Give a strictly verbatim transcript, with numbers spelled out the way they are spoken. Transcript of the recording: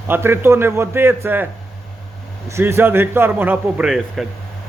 А три тони води — це шістдесят гектар можна побризкати.